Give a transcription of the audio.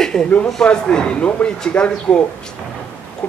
Ni umupasiteri, ni uwo muri Kigali, ariko.